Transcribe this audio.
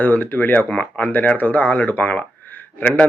அது வந்துட்டு வெளியாகுமா. அந்த நேரத்தில் தான் ஆள் எடுப்பாங்களாம். 2ஆம்.